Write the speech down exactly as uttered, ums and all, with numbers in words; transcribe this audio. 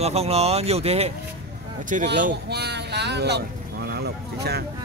Không nó nhiều thế hệ, nó chơi được lâu. Hoa lá lộc. Hoa lá lộc chính xác.